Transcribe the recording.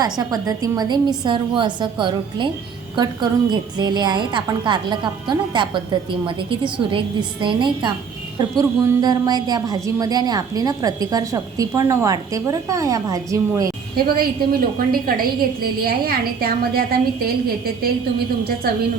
अशा पद्धतीमध्ये मी सर्व असं करोटले कट करून घेतलेले आहेत. आपण कारलं कापतो ना त्या पद्धतीमध्ये. किती सुरेख दिसतंय नाही का? भरपूर गुणधर्म आहेत या भाजीमध्ये आणि आपली ना प्रतिकारशक्ती पण वाढते बरं का या भाजीमुळे. हे बघा, इथे मी लोखंडी कढई घेतलेली आहे आणि त्यामध्ये आता मी तेल घेते. तेल तुम्ही तुमच्या चवीनुसार.